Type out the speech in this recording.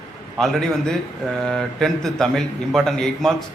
Already வந்து 10th Tamil important 8 marks.